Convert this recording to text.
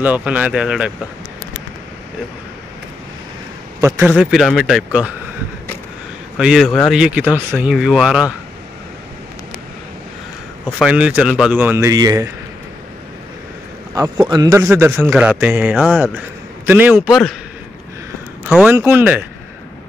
मतलब अपन आए थे ऐसा टाइप का, पत्थर से पिरामिड टाइप का। और ये देखो यार, ये कितना सही व्यू आ रहा। और फाइनली चरण पादुका मंदिर ये है। आपको अंदर से दर्शन कराते हैं यार। इतने ऊपर हवन कुंड है।